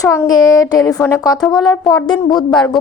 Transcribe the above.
সঙ্গে টেলিফোনে কথা বলার পরদিন বুধবার।